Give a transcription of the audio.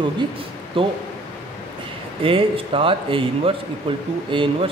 होगी। तो A star A inverse equal to A inverse।